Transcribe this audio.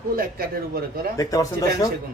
ফুল এক কাঠের উপরে করা। দেখতে পাচ্ছেন দর্শক? চিটাগং সেগুন।